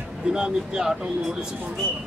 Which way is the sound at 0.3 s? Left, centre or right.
Centre.